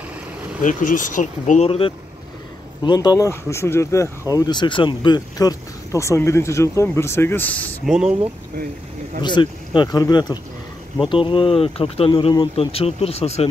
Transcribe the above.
240 болор дейт. Уланталы, ушул жерде Audi 80 B4, 91 жылкы, 1.8 моно, 1.8 карбюратор. Мотор капитальный ремонттон чыгыптыр. Состояние.